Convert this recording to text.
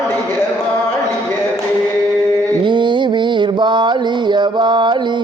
வாழியவே. நீவீர் வாழிய வாழிய.